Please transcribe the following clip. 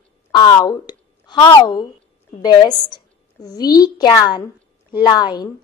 out how best we can line.